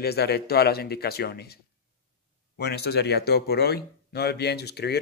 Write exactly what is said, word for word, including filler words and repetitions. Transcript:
Les daré todas las indicaciones. Bueno, esto sería todo por hoy. No olviden suscribirse.